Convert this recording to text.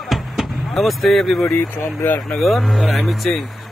नमस्ते everybody from Biratnagar. र हामी चाहिँ।